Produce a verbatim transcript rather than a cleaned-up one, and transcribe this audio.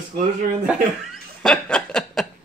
Disclosure in there.